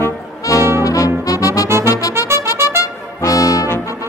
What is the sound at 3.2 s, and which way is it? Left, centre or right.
Brass instrument, left.